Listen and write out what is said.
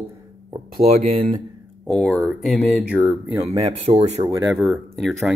or plugin or image or, you know, MapSource or whatever, and you're trying